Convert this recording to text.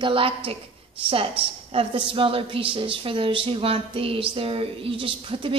Galactic sets of the smaller pieces for those who want these. You just put them